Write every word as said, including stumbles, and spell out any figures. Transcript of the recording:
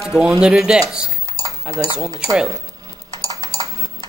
To go under the desk, as I saw in the trailer.